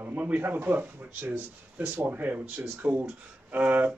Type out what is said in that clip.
And when we have a book, which is this one here, which is called